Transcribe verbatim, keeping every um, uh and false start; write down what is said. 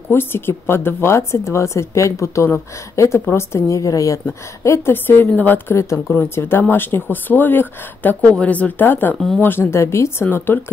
Кустики по двадцать-двадцать пять бутонов. Это просто невероятно. Это все именно в открытом грунте. В домашних условиях такого результата можно добиться, но только